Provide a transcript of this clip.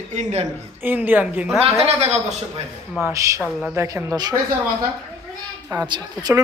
Indian Gir. Indian Gir না? মাথাটা দেখাও দর্শক ভাই। মাশাআল্লাহ, দেখেন দর্শক। মাথা। আচ্ছা, তো চলুন।